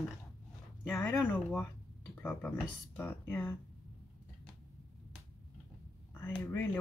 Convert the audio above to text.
Yeah, I don't know what the problem is, but yeah, I really